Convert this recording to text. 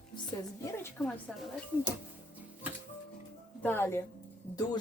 Все з бірочками, все новесеньке. Далі. Дуже.